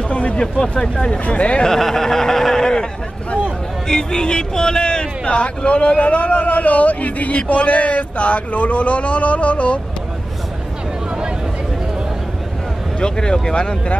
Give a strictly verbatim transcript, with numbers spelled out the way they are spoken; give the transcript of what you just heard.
Envie de dire Forza Italia. Easy Polesta. Lo lo lo lo lo lo lo, Easy Polesta, lo lo lo lo lo lo lo. Yo creo que van a entrar.